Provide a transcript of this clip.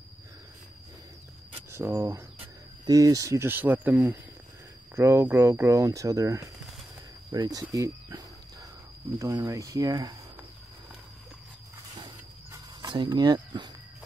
So these, you just let them grow, grow, grow until they're ready to eat. I'm doing it right here. Taking it.